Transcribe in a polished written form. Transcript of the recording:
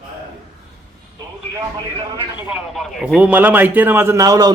तू तुझ्या बापाला विचारलं नाही का मी कोणाचा पोरगा आहे? हो, मला माहिती आहे ना, माझं नाव लावलं.